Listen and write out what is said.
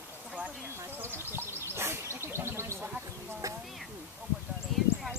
I think one of my.